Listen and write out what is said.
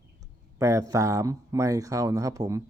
83ไม่เข้านะครับผม